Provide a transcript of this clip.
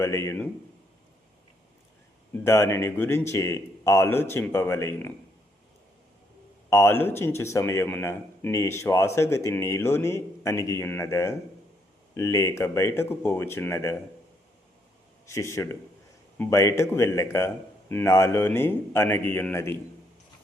వలయును, దానిని గురించి ఆలోచింపవలయును. ఆలోచించు సమయమున నీ శ్వాసగతి నీలోనే అణిగియున్నదా, లేక బయటకు పోవుచున్నదా? శిష్యుడు: బయటకు వెళ్ళక నాలోనే అణగియున్నది.